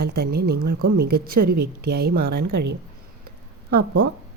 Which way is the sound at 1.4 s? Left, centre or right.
Right.